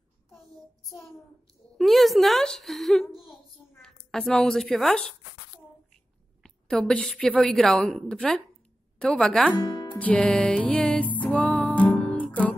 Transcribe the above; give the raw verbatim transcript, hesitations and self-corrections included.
Tej cienki. Nie znasz? Nie znam. A z mamą zaśpiewasz? To będziesz śpiewał i grał, dobrze? To uwaga. Gdzie jest słonko?